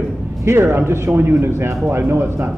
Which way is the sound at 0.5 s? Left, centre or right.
Right.